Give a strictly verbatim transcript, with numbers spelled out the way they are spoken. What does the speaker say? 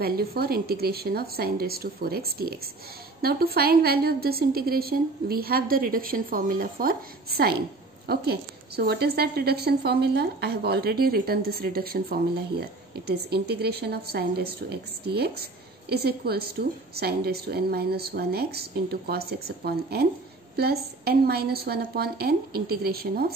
Value for integration of sine raised to four x dx. Now to find value of this integration, we have the reduction formula for sine. Okay, so what is that reduction formula? I have already written this reduction formula here. It is integration of sine raised to x dx is equals to sine raised to n minus one x into cos x upon n plus n minus one upon n integration of